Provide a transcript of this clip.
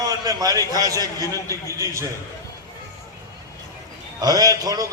એટલે મારી ખાસ એક વિનંતી બીજી છે. હવે થોડુંક.